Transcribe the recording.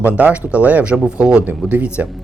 Бандаж тут, але вже був холодним, бо дивіться.